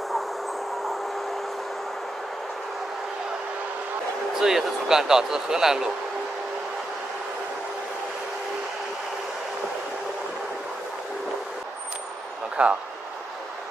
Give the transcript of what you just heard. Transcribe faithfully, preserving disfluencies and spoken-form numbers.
这也是主干道，这是河南路。我们看啊。